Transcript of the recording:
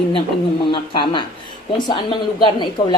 Ng inyong mga kama. Kung saan mang lugar na ikaw.